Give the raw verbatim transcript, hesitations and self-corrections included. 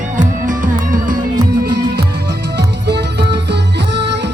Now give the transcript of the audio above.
เสียงตอนสุดท้าย